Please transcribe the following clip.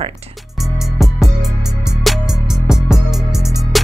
Part.